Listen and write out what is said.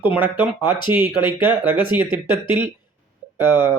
வணக்கம். ஆட்சியை கலைக்க ரகசிய திட்டத்தில்.